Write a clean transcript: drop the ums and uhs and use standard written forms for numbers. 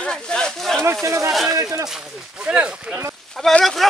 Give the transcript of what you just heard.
चलो, चलो, चलो, चलो। अबे रुक, रुक।